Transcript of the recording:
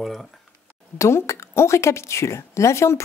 Voilà. Donc, on récapitule. La viande.